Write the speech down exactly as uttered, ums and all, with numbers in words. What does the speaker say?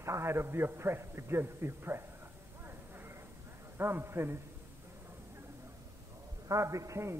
Side of the oppressed against the oppressor. I'm finished. I became.